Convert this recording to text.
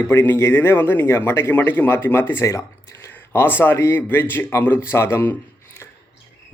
இப்படி நீங்கள் இதுவே வந்து நீங்கள் மடக்கி மடக்கி மாற்றி மாற்றி செய்யலாம். ஆசாரி வெஜ் அமிர்த் சாதம்.